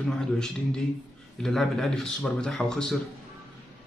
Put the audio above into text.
2021 دي اللي لعب الأهلي في السوبر بتاعها وخسر.